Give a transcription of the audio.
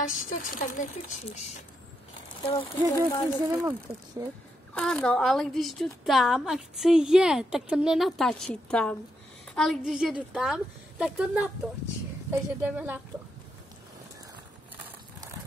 Máš točit, tak netočíš. Já mám Řekl jsi, že nemám točit. Ano, ale když jdu tam a chci jet, tak to nenatáčí tam. Ale když jedu tam, tak to natoč. Takže jdeme na to.